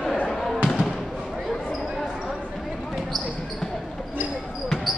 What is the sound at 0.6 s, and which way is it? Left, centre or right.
Basketball bounce, centre.